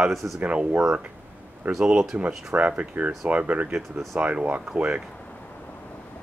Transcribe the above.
This isn't going to work. There's a little too much traffic here, so I better get to the sidewalk quick.